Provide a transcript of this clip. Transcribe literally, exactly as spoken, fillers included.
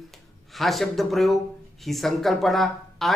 हा शब्दप्रयोग, ही संकल्पना.